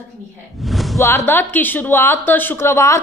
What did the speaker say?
वारदात की शुरुआत शुक्रवार।